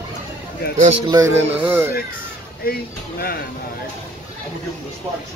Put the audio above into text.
Escalator in the hood. 6, 8, 9. All right. I'm gonna give them the spot.